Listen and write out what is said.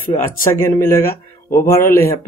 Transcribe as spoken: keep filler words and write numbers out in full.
अच्छा गेन मिलेगा। ओवरऑल यहाँ पे।